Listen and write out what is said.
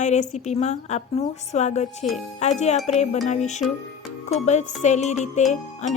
રેસીપીમાં આપનું સ્વાગત છે. આજે આપણે બનાવીશું ખૂબ જ સહેલી રીતે અને